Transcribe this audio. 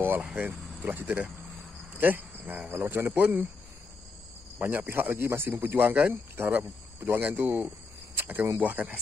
Lah kan. Itulah cerita dia. Okey. Nah, walau macam mana pun, banyak pihak lagi masih memperjuangkan. Kita harap perjuangan tu akan membuahkan hasil.